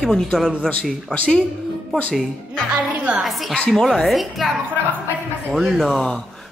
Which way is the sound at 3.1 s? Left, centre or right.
Right.